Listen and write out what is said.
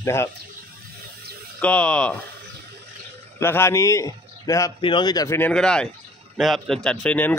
นะครับ ก็ ราคานี้นะครับพี่น้องจะจัดไฟแนนซ์ก็ได้นะครับจะจัดไฟแนนซ์